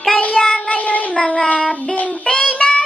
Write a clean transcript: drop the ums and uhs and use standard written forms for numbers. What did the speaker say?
Kaya ngayon mga binti na.